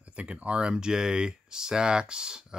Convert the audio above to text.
I think an RMJ, Sax,